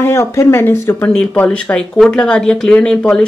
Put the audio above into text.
है। और फिर मैंने इसके ऊपर नेल पॉलिश का एक कोट लगा दिया, clear nail polish.